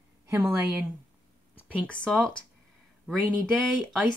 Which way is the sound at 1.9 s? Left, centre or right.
Centre.